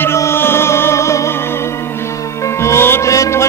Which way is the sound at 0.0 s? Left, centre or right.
Left.